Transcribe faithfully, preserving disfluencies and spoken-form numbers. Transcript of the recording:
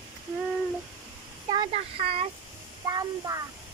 Mm, Soda has samba.